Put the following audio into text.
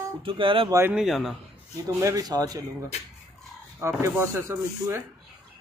मिट्ठू कह रहा है बाहर नहीं जाना, नहीं तो मैं भी साथ चलूँगा। आपके पास ऐसा मिट्ठू है?